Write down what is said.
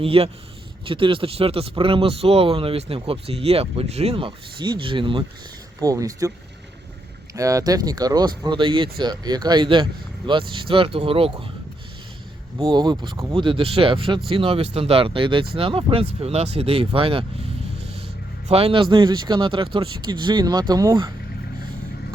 Є 404 з примусовим навісним. Хлопці, є по джинмах, всі джинми повністю. Техніка розпродається, яка йде 24-го року було випуску, буде дешевше. Ці нові стандартна йде ціна. Ну, в принципі, в нас йде і файна, файна знижечка на тракторчики Джинма, тому.